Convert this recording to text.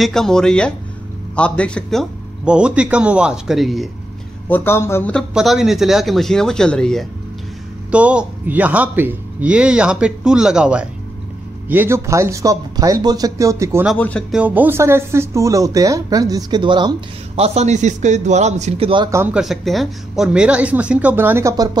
कम हो रही है, आप देख सकते हो, बहुत ही कम आवाज़ करेगी ये, और काम मतलब पता भी नहीं चलेगा कि मशीन है वो चल रही है। तो यहाँ पे टूल लगा हुआ है, ये जो फाइल, जिसको आप फाइल बोल सकते हो, तिकोना बोल सकते हो, बहुत सारे ऐसे टूल होते हैं फ्रेंड्स जिसके द्वारा हम आसानी से इसके द्वारा मशीन के द्वारा काम कर सकते हैं। और मेरा इस मशीन का बनाने का पर्पस